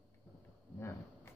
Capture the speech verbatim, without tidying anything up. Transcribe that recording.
Now.